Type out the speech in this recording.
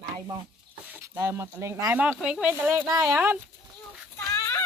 ដៃមកដើរមកតលេងដៃមកក្មេងៗតលេងដៃអត់?